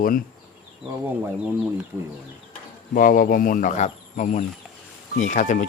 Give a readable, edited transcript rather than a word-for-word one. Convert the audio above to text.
ว่าวงไว้มุนมุนอีปุยอยู่นี่ บ่มุนหรอกครับบ่มุน นี่ครับท่านผู้